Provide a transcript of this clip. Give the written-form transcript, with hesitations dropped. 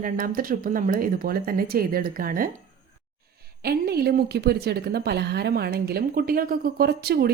രണ്ടാമത്തെ ട്രിപ്പും നമ്മൾ ഇതുപോലെ തന്നെ ചെയ്തെടുക്കുകയാണ്. എണ്ണയിൽ മുക്കി പൊരിച്ചെടുക്കുന്ന പലഹാരമാണെങ്കിലും കുട്ടികൾക്കൊക്കെ കുറച്ചുകൂടി